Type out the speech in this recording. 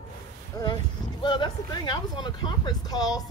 Well, that's the thing. I was on a conference call.